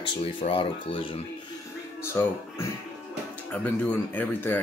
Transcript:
Actually, for autocollision. So I've been doing everything I